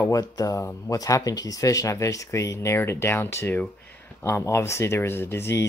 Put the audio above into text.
What's happening to these fish, and I basically narrowed it down to, obviously there was a disease.